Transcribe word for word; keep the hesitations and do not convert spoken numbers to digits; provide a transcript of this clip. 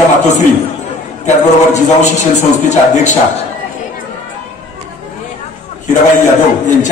मातोश्री, त्याचबरोबर जिजाऊ शिक्षण संस्थेच्या अध्यक्षा हिराबाई यादव यांच्या.